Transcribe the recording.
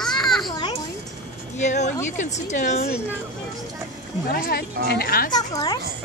Yeah, you can sit down and go ahead and ask. The horse.